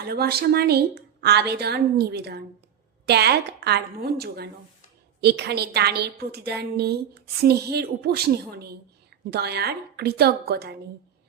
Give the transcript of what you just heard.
ভালোবাসা মানেই আবেদন নিবেদন, ত্যাগ আর মন জোগানো। এখানে দানের প্রতিদান নেই, স্নেহের উপস্নেহ নেই, দয়ার কৃতজ্ঞতা নেই।